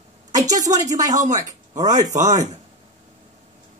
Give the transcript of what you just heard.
I just want to do my homework. All right, fine.